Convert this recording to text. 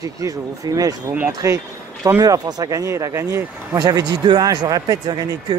Je vais vous filmer, je vais vous montrer. Tant mieux, la France a gagné, elle a gagné. Moi j'avais dit 2-1, je répète, ils ont gagné que.